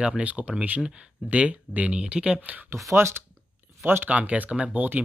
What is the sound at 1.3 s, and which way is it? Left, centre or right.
Speech, right.